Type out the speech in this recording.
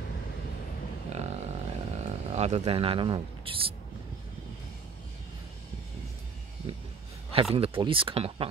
Other than, I don't know, just having the police come around.